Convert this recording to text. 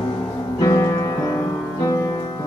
(no speech)